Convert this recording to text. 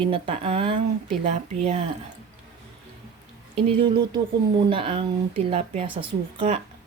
Ginataang tilapia. Iniluluto ko muna ang tilapia sa suka.